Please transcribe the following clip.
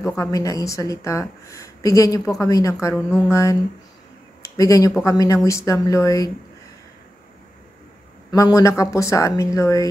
Po kami ng iyong salita. Bigyan niyo po kami ng karunungan. Bigyan niyo po kami ng wisdom, Lord. Manguna ka po sa amin, Lord.